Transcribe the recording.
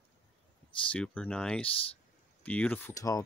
It's super nice. Beautiful tall